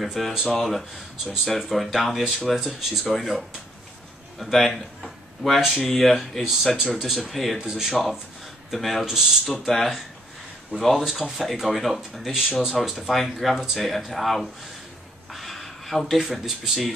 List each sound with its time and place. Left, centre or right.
0.0 s speech: centre
1.1 s speech: right
1.6 s speech: centre
7.5 s speech: centre
9.0 s speech: centre
9.7 s speech: centre